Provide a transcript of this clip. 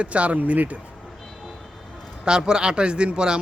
4 মিনিটের। তারপর 28 দিন পরে।